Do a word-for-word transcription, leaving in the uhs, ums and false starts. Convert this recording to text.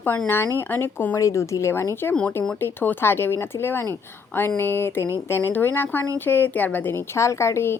પણ નાની અને કુમળી દૂધી લેવાની છે, મોટી મોટી થોથા જેવી નથી લેવાની. અને તેની તેને ધોઈ નાખવાની છે. ત્યારબાદ એની છાલ કાઢી.